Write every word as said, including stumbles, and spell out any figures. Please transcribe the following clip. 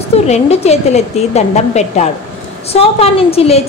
రెండు చేతులెత్తి దండం పెట్టాడు. సోఫా నుంచి లేచి.